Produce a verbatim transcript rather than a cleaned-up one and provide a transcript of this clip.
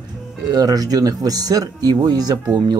рожденных в СССР, его и запомнил.